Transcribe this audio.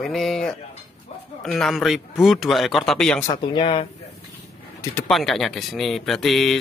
Ini 6.000 dua ekor, tapi yang satunya di depan kayaknya guys. Ini berarti